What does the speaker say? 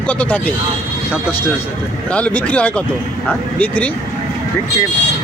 কত থাকে? 27টা। তাহলে বিক্রি হয় কত? হ্যাঁ? বিক্রি? বিক্রি।